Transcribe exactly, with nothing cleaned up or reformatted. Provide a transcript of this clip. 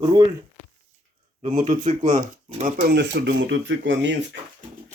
Руль до мотоцикла, напевне, що до мотоцикла Мінськ.